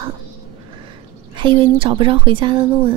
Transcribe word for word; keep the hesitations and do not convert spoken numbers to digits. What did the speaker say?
还以为你找不着回家的路呢。